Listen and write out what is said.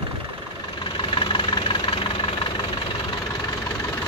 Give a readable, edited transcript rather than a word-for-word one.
(no speech)